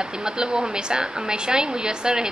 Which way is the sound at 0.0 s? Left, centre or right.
Right.